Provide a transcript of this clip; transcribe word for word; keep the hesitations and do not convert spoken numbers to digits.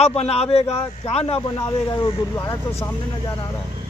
बनावेगा क्या ना बनावेगा, वो गुरुद्वारा तो सामने नजर आ रहा है।